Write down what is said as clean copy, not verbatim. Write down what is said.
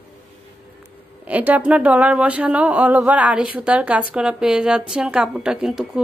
এটা আপনার ডলার বসানো, অল ওভার আড়ি সুতার কাজ করা পেয়ে যাচ্ছেন। কাপড়টা কিন্তু খুব